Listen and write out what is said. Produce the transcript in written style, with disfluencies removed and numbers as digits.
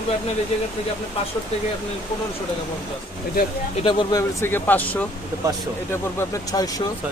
আপনার এই জায়গা থেকে আপনি 500 থেকে আপনার 1500 টাকা পর্যন্ত আছে। এটা পড়বে আপনার থেকে 500, এটা 500, এটা পড়বে আপনার 600।